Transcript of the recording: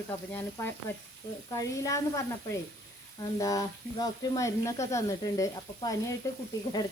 കേട്ടോ. അപ്പോൾ ഞാൻ കഴിയില്ല എന്ന് പറഞ്ഞപ്പോഴേ എന്താ ഡോക്ടർ മരുന്നൊക്കെ തന്നിട്ടുണ്ട്. അപ്പോൾ പനിയായിട്ട് കുട്ടി.